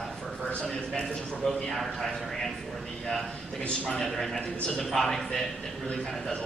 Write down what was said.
For something that's beneficial for both the advertiser and for the consumer on the other end. I think this is a product that really kind of does a